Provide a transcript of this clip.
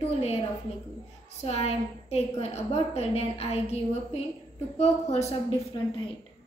Two layer of liquid. So I am taken a bottle, then I give a pin to poke holes of different height.